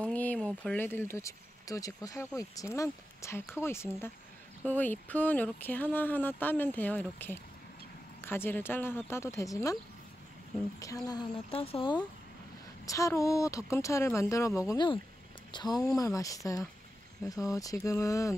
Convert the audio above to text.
엉이 뭐 벌레들도 집도 짓고 살고 있지만 잘 크고 있습니다. 그리고 잎은 이렇게 하나하나 따면 돼요. 이렇게 가지를 잘라서 따도 되지만 이렇게 하나하나 따서 차로 덕금차를 만들어 먹으면 정말 맛있어요. 그래서 지금은